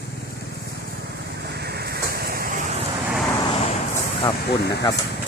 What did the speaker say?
ข้าวปุ้นนะครับ